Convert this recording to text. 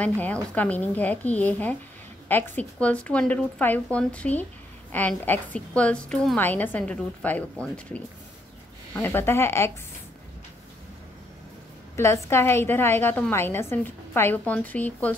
है उसका मीनिंग है कि ये है x equals to under root 5 upon 3 and x equals to minus under root 5 upon 3। हमें पता है x plus का है, इधर आएगा तो minus 5 upon 3 equals.